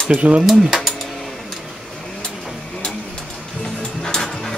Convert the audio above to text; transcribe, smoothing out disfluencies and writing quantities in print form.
Все нормально?